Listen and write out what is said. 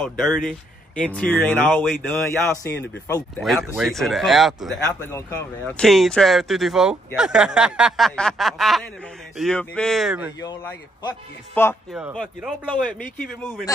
Dirty. Interior ain't always done. Y'all seen it before. The wait till the after. The after gonna come, man. King Travis 334. Right. Hey, I'm standing on that shit. You feel me? Hey, you don't like it? Fuck you. Fuck you. Fuck you. Don't blow at me. Keep it moving.